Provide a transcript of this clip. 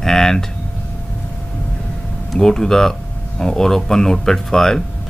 And go to the or open notepad file.